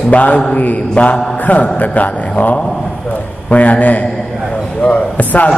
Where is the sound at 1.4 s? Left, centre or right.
Left.